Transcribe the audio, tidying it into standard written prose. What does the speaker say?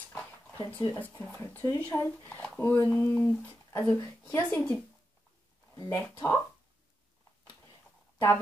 Also für Französisch halt. Und also hier sind die Blätter. Da.